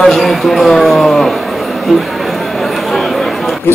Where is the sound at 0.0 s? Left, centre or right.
Centre.